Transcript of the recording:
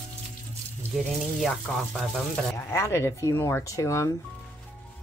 Get any yuck off of them, but I added a few more to them.